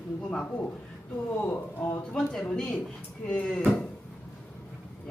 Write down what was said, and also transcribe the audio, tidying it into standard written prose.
궁금하고 또 두 번째로는 그.